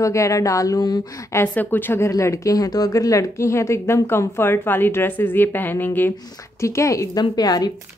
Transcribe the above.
वगैरह डालूं, ऐसा कुछ अगर लड़के हैं तो। अगर लड़की हैं तो एकदम कंफर्ट वाली ड्रेसेस ये पहनेंगे, ठीक है, एकदम प्यारी।